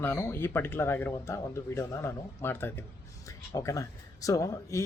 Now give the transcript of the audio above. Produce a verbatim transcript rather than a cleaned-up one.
ನಾನು ಈ ಪರ್ಟಿಕ್ಯುಲರ್ ಆಗಿರುವಂಥ ಒಂದು ವಿಡಿಯೋನ ನಾನು ಮಾಡ್ತಾಯಿದ್ದೀನಿ, ಓಕೆನಾ? ಸೊ ಈ.